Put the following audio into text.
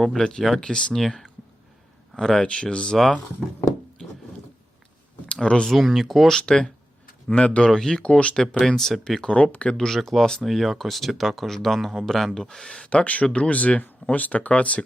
Роблять якісні речі за розумні кошти, недорогі кошти, в принципі, коробки дуже класної якості також даного бренду. Так що, друзі, ось така цікава.